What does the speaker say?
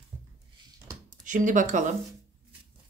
Şimdi bakalım.